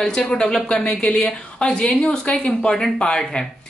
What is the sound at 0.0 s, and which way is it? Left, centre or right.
A woman's voice, centre.